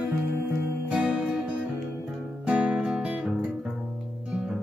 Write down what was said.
(no speech)